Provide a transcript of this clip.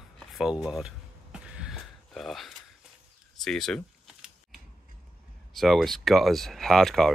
Full load. So, see you soon. So it's got us hardcore.